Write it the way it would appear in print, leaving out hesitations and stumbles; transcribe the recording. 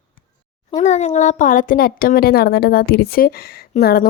അങ്ങനെ ഞങ്ങൾ ആ പാലത്തിന്റെ അറ്റം വരെ നടന്നിട്ട് തിരിച്ച് നടന്നു.